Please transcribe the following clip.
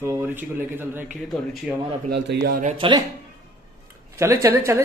तो रिची को लेके चल रहे हैं खेत और रिची हमारा फिलहाल तैयार है। चले चले चले चले।